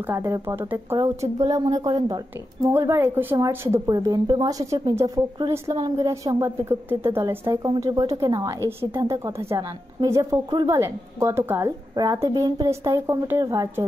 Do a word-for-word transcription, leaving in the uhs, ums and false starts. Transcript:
কাদেরের পদত্যাগ করা উচিত বলে মনে করেন দলটি। মঙ্গলবার একুশে মার্চ দুপুরে বিএনপি মহাসচিব মির্জা ফখরুল ইসলাম আলমগীর এক সংবাদ বিজ্ঞপ্তিতে দলের স্থায়ী কমিটির বৈঠকে নেওয়া এই সিদ্ধান্তের কথা জানান। মির্জা ফখরুল বলেন, গতকাল রাতে বিএনপির স্থায়ী কমিটির ভার্চুয়াল।